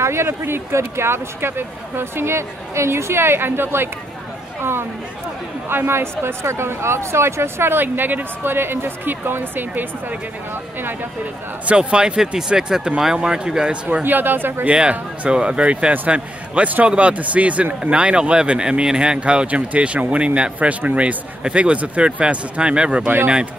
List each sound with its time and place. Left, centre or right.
0.0 s speech: right
11.6 s speech: right
14.0 s speech: right
14.7 s speech: right